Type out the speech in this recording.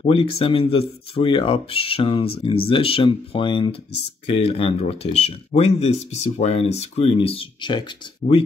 We'll examine the three options: insertion point, scale, and rotation. When the specify on screen is checked, we